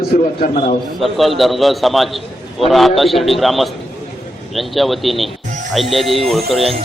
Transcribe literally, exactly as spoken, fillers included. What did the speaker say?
सुरुवात करणार आहोत. सकल धनगर समाज व राहता शिर्डी ग्रामस्थ यांच्या वतीने अहिल्यादेवी होळकर यांच्या.